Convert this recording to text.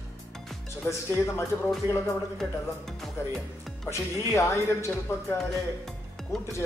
സ്വദേശി ചെയ്യുന്ന മറ്റു പ്രവൃത്തികളൊക്കെ അവിടെ നിൽക്കട്ടെ, അത് നമുക്കറിയാം. പക്ഷെ ഈ 1000 ചെറുപ്പക്കാരെ കൂട്ടുചേർത്ത്.